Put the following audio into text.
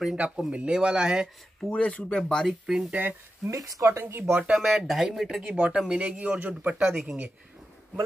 Print आपको मिलने वाला है। पूरे सूट में बारीक प्रिंट है, मिक्स कॉटन की बॉटम है, 2.5 मीटर की बॉटम मिलेगी। और जो दुपट्टा देखेंगे,